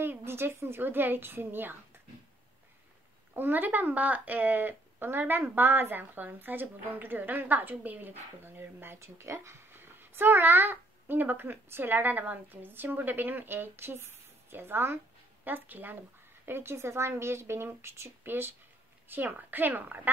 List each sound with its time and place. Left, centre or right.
0.0 s a woman's voice: right
3.3 s a woman's voice: right
9.0 s a child's voice: right
15.4 s a woman's voice: right
16.4 s a woman's voice: right
18.2 s a woman's voice: right